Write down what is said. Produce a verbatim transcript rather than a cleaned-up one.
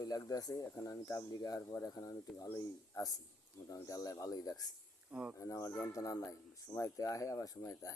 লাগতেছে। এখন আমি তাবলিগে আসার পর এখন আমি একটু ভালোই আছি, মোটামুটি আল্লাহ ভালোই রাখছি। এখন আমার যন্ত্রণা নাই, সময়তে আহে আবার সময়তে আহে।